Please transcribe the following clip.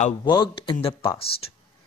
I worked in the past.